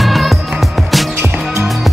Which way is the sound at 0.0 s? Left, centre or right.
Centre.